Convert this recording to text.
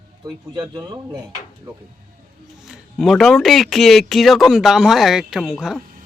তো ওই পূজার জন্য নেয় লোকে। মোটামুটি কীরকম দাম হয় এক একটা মুখা?